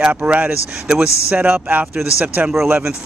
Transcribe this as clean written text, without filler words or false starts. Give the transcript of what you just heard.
Apparatus that was set up after the September 11th.